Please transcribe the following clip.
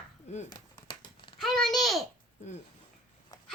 응. 할머니. 응.